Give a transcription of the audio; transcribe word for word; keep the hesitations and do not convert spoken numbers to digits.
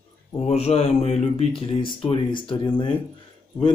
Уважаемые любители истории и старины, вы